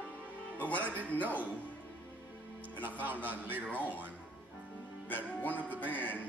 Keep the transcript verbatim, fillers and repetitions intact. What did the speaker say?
But what I didn't know, and I found out later on, that one of the band